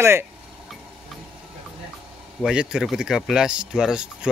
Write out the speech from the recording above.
Lek. YZ 2013 200.